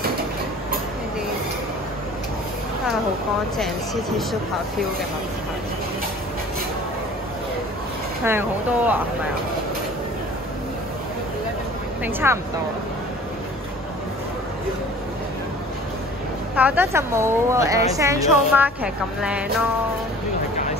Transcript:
呢啲都係好乾淨 City Super feel 嘅物體，平好多啊，係咪啊？定差唔多？但我覺得就冇Central Market 咁靚咯。呢個係街。